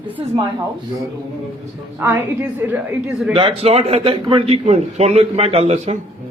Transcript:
This is my house. You are the owner of this house? It is That's not. اک minute جی، اک minute. تہانوں اک میں گل دساں۔